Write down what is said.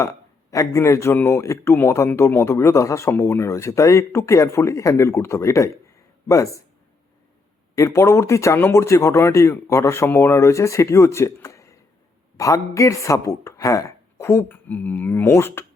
একদিনের জন্য একটু মতান্তর মতবিরোধ আসার সম্ভাবনা রয়েছে, তাই একটু কেয়ারফুলি হ্যান্ডেল করতে হবে, এটাই ব্যাস। এর পরবর্তী 4 নম্বর যে ঘটনাটি ঘটার সম্ভাবনা রয়েছে সেটি হচ্ছে ভাগ্যের সাপোর্ট। হ্যাঁ, খুব মোস্ট।